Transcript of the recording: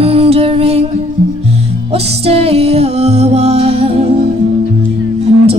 Wandering or stay a while. And